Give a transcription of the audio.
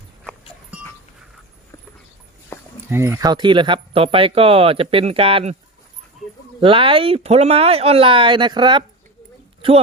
นี่เข้าที่เลยครับ ต่อไปก็จะเป็นการ ไลฟ์ผลไม้ออนไลน์นะครับ